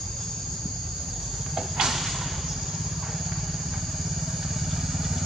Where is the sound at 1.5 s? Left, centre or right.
Centre.